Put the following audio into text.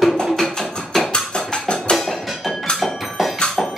(no speech)